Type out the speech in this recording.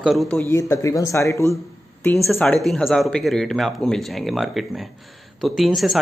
करूँ तो ये तकरीबन सारे टूल 3 से 3,500 रुपये के रेट में आपको मिल जाएंगे मार्केट में। तो 3 से